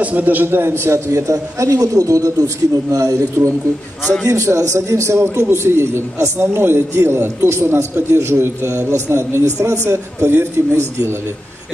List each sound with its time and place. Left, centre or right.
0.0 s a man's voice: right
3.4 s a man's voice: right
4.3 s a man's voice: right
10.3 s a man's voice: right